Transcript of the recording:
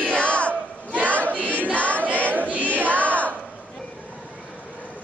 Για την ανεργία!